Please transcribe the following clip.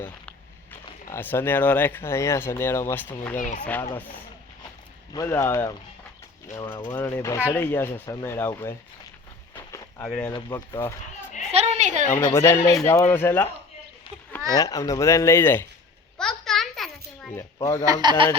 આ સનેડો રાખ્યા અહીંયા, સનેડો મસ્ત મજાનો, સરસ મજા આવે આમ. એમાં વરણી ભાઈ ચડી ગયા છે સનેડા ઉપર. આગળ લગભગ તો શરૂ નહીં થતું. અમને બધાને લઈને જવાનો છે લા. હે, અમને બધાને લઈ જાય. પગ તો આમતા નથી મારે. લે, પગ આમતા નથી.